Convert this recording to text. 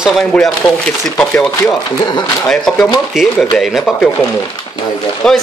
Só vai embrulhar pão com esse papel aqui, ó. Aí é papel manteiga, velho, não é papel comum. Então é